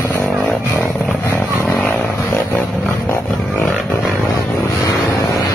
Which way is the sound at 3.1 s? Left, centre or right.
Left.